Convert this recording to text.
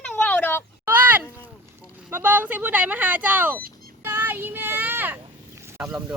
ต้องเว้าดอก อ้วนมาเบิ่งสิผู้ใดมาหาเจ้าจ้าอีแม่ ครับลำด